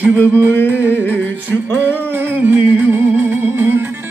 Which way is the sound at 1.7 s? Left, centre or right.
Left.